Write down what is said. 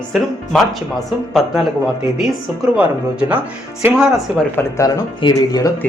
సంవత్సరం మార్చి మాసం 14వ తేదీ శుక్రవారం రోజున సింహరాశి వారి ఫలితాలను ఈ వీడియోలో.